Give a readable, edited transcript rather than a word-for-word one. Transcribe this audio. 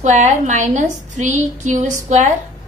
Square minus 3q square.